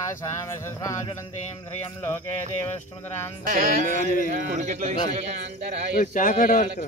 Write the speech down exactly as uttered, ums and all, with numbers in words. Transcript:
సామశ్వాజ్వలంతీం శ్రియం లోకే దేవస్ముద్రాం.